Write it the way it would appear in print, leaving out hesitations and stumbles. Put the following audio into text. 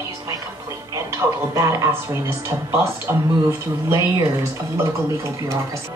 Used my complete and total badasseriness to bust a move through layers of local legal bureaucracy.